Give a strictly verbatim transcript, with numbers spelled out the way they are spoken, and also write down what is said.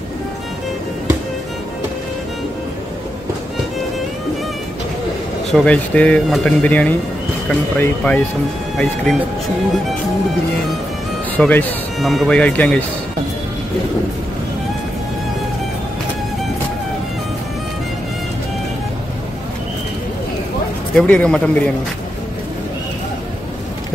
So guys, mutton biryani, chicken fry, payasam, ice cream, ചൂട് ചൂട് biryani. So guys, നമുക്ക് പോയി കഴിക്കാം ഗൈസ്. எப்படி இருக்கு மட்டன் பிரியாணி?